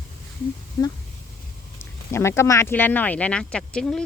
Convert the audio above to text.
เนาะ เนี่ยมันก็มาทีละหน่อยแล้วนะจากจึง